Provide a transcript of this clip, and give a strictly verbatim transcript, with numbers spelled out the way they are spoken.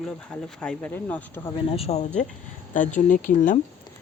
ভালো ফাইবারের, নষ্ট হবে না সহজে, তার জন্যে কিনলাম।